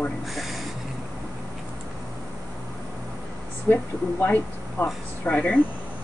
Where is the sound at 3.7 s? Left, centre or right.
Left.